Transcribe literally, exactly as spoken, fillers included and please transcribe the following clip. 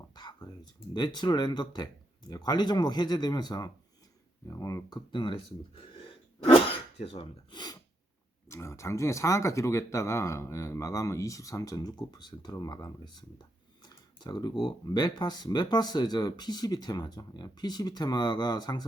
다 그래요. 내추럴 엔도텍 예, 관리 종목 해제되면서 예, 오늘 급등을 했습니다. 죄송합니다. 어, 장중에 상한가 기록했다가 예, 마감은 이십삼 점 육구 퍼센트로 마감을 했습니다. 자, 그리고 멜파스, 멜파스 저 피씨비 테마죠. 예, 피씨비 테마가 상승.